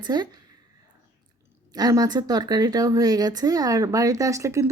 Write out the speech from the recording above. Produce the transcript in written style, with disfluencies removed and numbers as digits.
আর মাছের তরকারিটাও হয়ে গেছে। আর বাড়িতে আসলে কিন্তু